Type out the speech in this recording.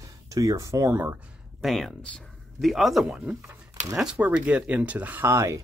to your former bands. The other one, and that's where we get into the high.